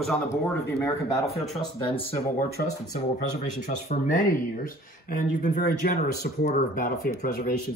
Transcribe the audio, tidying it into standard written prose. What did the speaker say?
Was on the board of the American Battlefield Trust, then Civil War Trust and Civil War Preservation Trust for many years, and you've been very generous supporter of battlefield preservation.